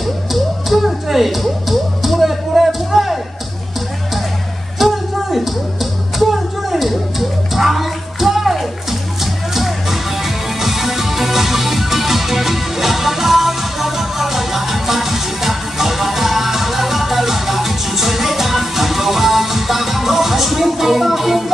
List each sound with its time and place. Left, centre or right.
0.0 s music: centre
4.7 s music: centre